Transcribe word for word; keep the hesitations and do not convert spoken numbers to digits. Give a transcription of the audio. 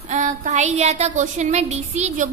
आ, कहा ही गया था क्वेश्चन में डीसी जो।